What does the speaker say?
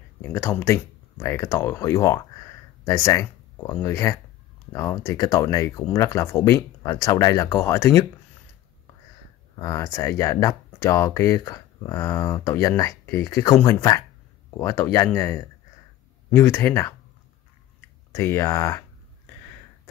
Những cái thông tin về cái tội hủy hoại tài sản của người khác. Đó, thì cái tội này cũng rất là phổ biến. Và sau đây là câu hỏi thứ nhất sẽ giải đáp cho cái tội danh này. Thì cái khung hình phạt của tội danh này như thế nào? Thì